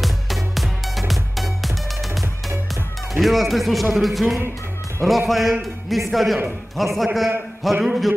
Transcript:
Եվ այսպես ուշադրություն, Ռաֆայել Միսկարյան, հասակը 170։